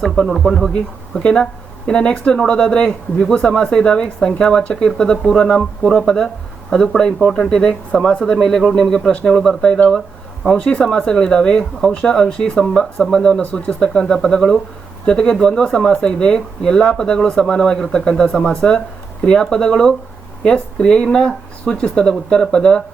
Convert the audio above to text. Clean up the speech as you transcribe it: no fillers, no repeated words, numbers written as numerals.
ಸ್ವಲ್ಪ ನೋಡ್ಕೊಂಡು ಹೋಗಿ, ಓಕೆನಾ? ಇನ್ನು ನೆಕ್ಸ್ಟ್ ನೋಡೋದಾದರೆ ದ್ವಿಗು ಸಮಾಸ ಇದ್ದಾವೆ. ಸಂಖ್ಯಾವಾಚಕ ಇರ್ತದೆ ಪೂರ್ವನಾಮ ಪೂರ್ವಪದ, ಅದು ಕೂಡ ಇಂಪಾರ್ಟೆಂಟ್ ಇದೆ. ಸಮಾಸದ ಮೇಲೆಗಳು ನಿಮಗೆ ಪ್ರಶ್ನೆಗಳು ಬರ್ತಾ ಇದ್ದಾವೆ. ಅಂಶಿ ಸಮಾಸಗಳಿದ್ದಾವೆ. ಅಂಶ ಅಂಶಿ ಸಂಬಂಧವನ್ನು ಸೂಚಿಸ್ತಕ್ಕಂಥ ಪದಗಳು. ಜೊತೆಗೆ ದ್ವಂದ್ವ ಸಮಾಸ ಇದೆ, ಎಲ್ಲ ಪದಗಳು ಸಮಾನವಾಗಿರ್ತಕ್ಕಂಥ ಸಮಾಸ. ಕ್ರಿಯಾಪದಗಳು, ಎಸ್, ಕ್ರಿಯೆಯನ್ನು ಸೂಚಿಸ್ತದ ಉತ್ತರ ಪದ.